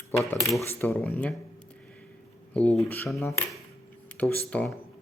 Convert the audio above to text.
Плата двохстороння, луджена, товста.